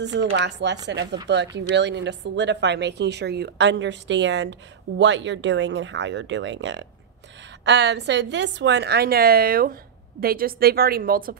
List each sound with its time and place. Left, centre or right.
0.0 s a woman's voice: right